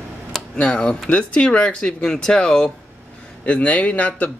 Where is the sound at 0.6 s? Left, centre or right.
Centre.